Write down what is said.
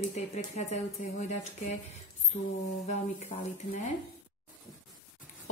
Pri tej predchádzajúcej hojdačke sú veľmi kvalitné.